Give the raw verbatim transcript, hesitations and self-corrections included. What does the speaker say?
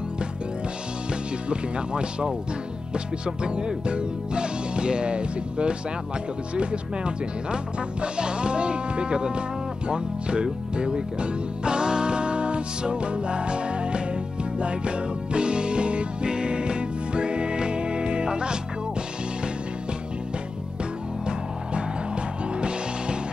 She's looking at my soul. Must be something new. Yes, it bursts out like a Vesuvius mountain, you know? But that's big. Bigger than one, two, here we go. I'm so alive, like a big, big fridge. Oh, that's cool.